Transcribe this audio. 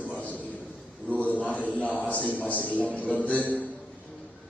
முழுவதுமாக எல்லா ஆசை பாசையெல்லாம் துறந்து.